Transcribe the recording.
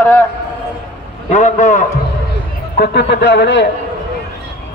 ಈ ಒಂದು ಕುಸ್ತಿ ಪಂದ್ಯಾವಳಿ.